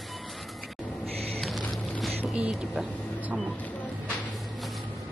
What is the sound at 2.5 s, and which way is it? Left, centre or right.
Speech, centre.